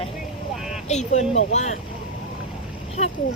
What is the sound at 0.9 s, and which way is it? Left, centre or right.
Speech, left.